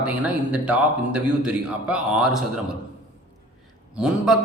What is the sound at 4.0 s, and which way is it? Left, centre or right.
Speech, centre.